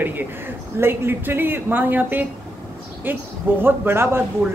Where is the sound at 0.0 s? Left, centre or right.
Right.